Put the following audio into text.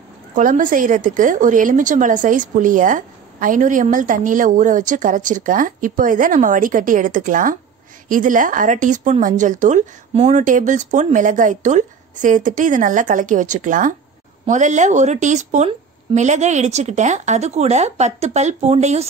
குழம்பு செய்கிறதுக்கு ஒரு எலுமிச்சம்பழ சைஸ் புளியை 500 ml தண்ணியில் ஊற வச்சு கரைச்சிருக்கேன். இப்போ இதை நம்ம வடிகட்டி எடுத்துக்கலாம். இதில் அரை டீஸ்பூன் மஞ்சள் தூள், 3 டேபிள் ஸ்பூன் மிளகாய் தூள் சேர்த்துட்டு இதை நல்லா கலக்கி வச்சுக்கலாம். முதல்ல ஒரு டீஸ்பூன் மிளகை இடிச்சுக்கிட்டேன். அது கூட 10 பல் பூண்டையும்.